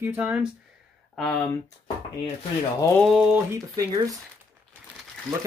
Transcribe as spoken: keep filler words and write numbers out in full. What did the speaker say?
Few times. Um, and I printed a whole heap of fingers. Looking.